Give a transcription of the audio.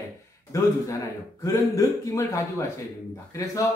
넣어주잖아요. 그런 느낌을 가지고 하셔야 됩니다. 그래서.